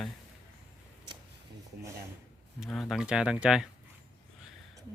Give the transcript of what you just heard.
กูมาดำ ตั้งใจ ตั้งใจ.